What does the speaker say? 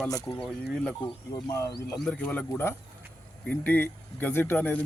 వాళ్ళకు, వీళ్ళకు, మా వీళ్ళందరికీ వాళ్ళకు కూడా ఇంటి గజెట్ అనేది.